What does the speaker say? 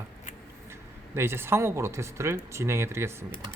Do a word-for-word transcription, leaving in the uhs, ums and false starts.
네, 이제 상업으로 테스트를 진행해 드리겠습니다.